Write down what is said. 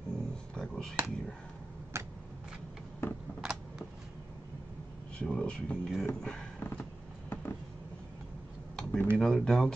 That goes here. See what else we can get. Maybe another downtown.